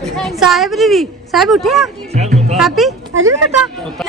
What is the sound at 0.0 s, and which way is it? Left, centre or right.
A woman's voice, centre.